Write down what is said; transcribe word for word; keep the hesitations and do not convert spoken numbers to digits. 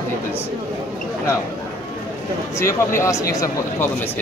Papers. Now, so you're probably asking yourself what the problem is here.